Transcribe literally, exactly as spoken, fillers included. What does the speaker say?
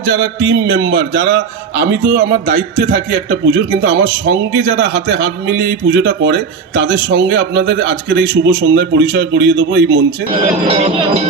যারা team member, যারা আমি তো আমার দায়িত্বে থাকি একটা পুজোর, কিন্তু আমার সঙ্গে যারা হাতে হাত মিলিয়ে এই পুজোটা করে তাদের সঙ্গে আপনাদের আজকের এই শুভ সন্ধ্যায় পরিচয় করিয়ে দেবো এই মঞ্চে।